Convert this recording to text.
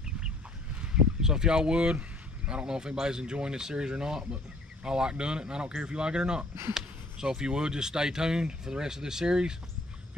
So if y'all would, I don't know if anybody's enjoying this series or not, but I like doing it, and I don't care if you like it or not. So if you would, just stay tuned for the rest of this series. If